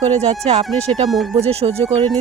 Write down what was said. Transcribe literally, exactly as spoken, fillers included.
করে যাচ্ছে, আপনি সেটা মুখ বুজে সহ্য করে।